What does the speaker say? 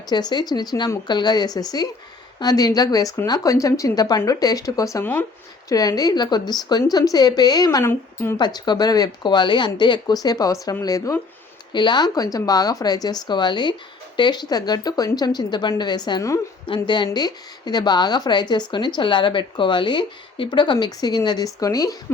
చేసి చిన్న చిన్న ముక్కలుగా చేసేసి దీంట్లోకి వేసుకున్న. కొంచెం చింతపండు టేస్ట్ కోసము. చూడండి, ఇలా కొంచెం సేపే మనం పచ్చి కొబ్బరి వేపుకోవాలి, అంతే, ఎక్కువసేపు అవసరం లేదు. ఇలా కొంచెం బాగా ఫ్రై చేసుకోవాలి. టేస్ట్ తగ్గట్టు కొంచెం చింతపండు వేసాను, అంతే అండి. ఇది బాగా ఫ్రై చేసుకొని చల్లారబెట్టుకోవాలి. ఇప్పుడు ఒక మిక్సీ గిన్నె తీసుకొని.